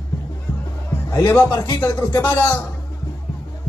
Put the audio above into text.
Ahí le va Parjita de Cruz Quemada.